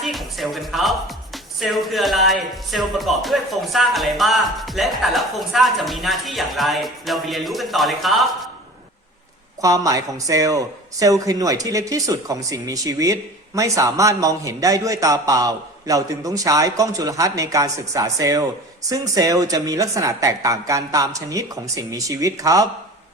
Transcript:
ที่ของเซลล์กันครับ เซลล์คืออะไร เซลล์ประกอบด้วยโครงสร้างอะไรบ้าง และแต่ละโครงสร้างจะมีหน้าที่อย่างไร เราไปเรียนรู้กันต่อเลยครับ ความหมายของเซลล์ เซลล์คือหน่วยที่เล็กที่สุดของสิ่งมีชีวิต ไม่สามารถมองเห็นได้ด้วยตาเปล่า เราจึงต้องใช้กล้องจุลทรรศน์ในการศึกษาเซลล์ ซึ่งเซลล์จะมีลักษณะแตกต่างกันตามชนิดของสิ่งมีชีวิตครับ